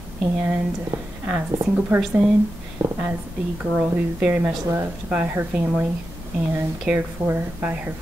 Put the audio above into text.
And as a single person, as a girl who's very much loved by her family and cared for by her